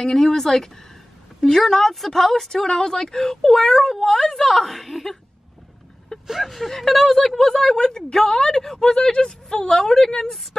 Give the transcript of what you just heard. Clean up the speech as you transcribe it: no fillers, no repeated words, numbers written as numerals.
And he was like, you're not supposed to. And I was like, where was I? And I was like, was I with God? Was I just floating in space?